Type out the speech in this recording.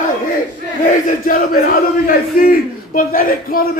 Hit. Ladies and gentlemen, I don't know if you guys seen, but Leonard caught him.